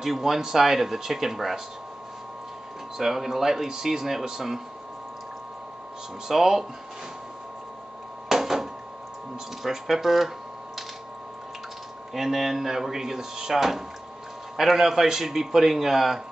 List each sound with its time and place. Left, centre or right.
0.0 s speech: centre
3.0 s speech: centre
6.2 s speech: centre
8.3 s a sound: centre
9.6 s speech: centre
12.1 s speech: centre